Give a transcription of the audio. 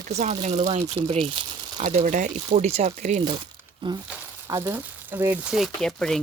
സാധനങ്ങൾ വാങ്ങിക്കുമ്പോഴേ അതിവിടെ ഈ പൊടി ശർക്കര ഉണ്ടാവും, അത് മേടിച്ച് വെക്കുക. എപ്പോഴെങ്കിലും.